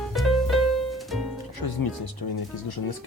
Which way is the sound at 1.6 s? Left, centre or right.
Left.